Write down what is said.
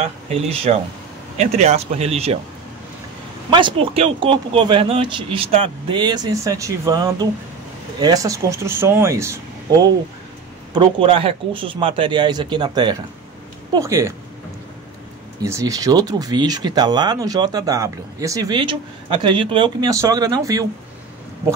Religião, entre aspas, religião. Mas por que o corpo governante está desincentivando essas construções ou procurar recursos materiais aqui na Terra? Por quê? Existe outro vídeo que está lá no JW. Esse vídeo, acredito eu que minha sogra não viu.